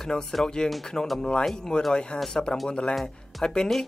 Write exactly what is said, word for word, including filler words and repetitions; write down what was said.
ក្នុងស្រុកយើងក្នុងតម្លៃមួយរយហាសិបប្រាំបួនដុល្លារហើយពេលនេះ។